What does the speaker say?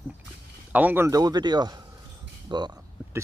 I wasn't going to do a video, but